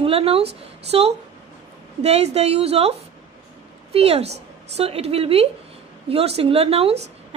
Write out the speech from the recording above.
Nouns. So there is the use of pears. So it will be your singular nouns.